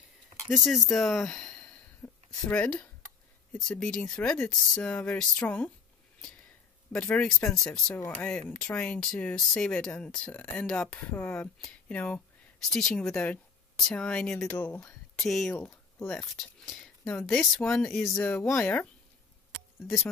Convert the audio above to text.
This is the thread. It's a beading thread. It's very strong, but very expensive. So I'm trying to save it and end up, stitching with a tiny little tail left. Now this one is a wire. This one.